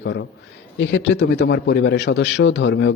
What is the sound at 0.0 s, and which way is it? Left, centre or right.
A man's voice, left.